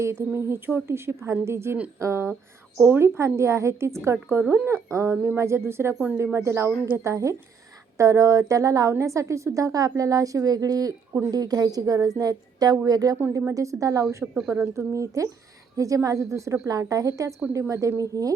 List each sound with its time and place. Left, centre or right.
0.0 s a woman's voice: right
4.4 s speech: right
4.7 s a woman's voice: right
13.5 s a woman's voice: right
16.6 s a woman's voice: right